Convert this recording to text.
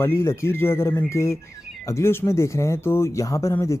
वाली लकीर जो है अगर हम इनके अगले उसमें देख रहे हैं तो यहाँ पर हमें।